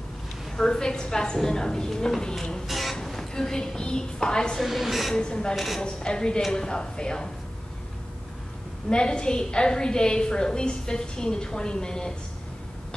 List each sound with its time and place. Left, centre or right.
0.6 s a woman's voice: centre
2.6 s a woman's voice: centre
4.6 s a woman's voice: centre
5.1 s a woman's voice: centre
8.8 s a woman's voice: centre